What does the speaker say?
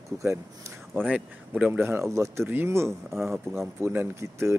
Lakukan. Alright, mudah-mudahan Allah terima pengampunan kita.